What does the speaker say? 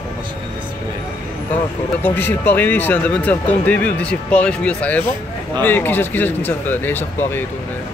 D'accord. Donc جيتي لباري نيشان، دابا انت ton début بديتي في باري شوية صعيبة، mais كي جاتك انت في العيشة في باري؟